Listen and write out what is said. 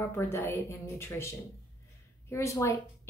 Proper diet and nutrition. Here's why.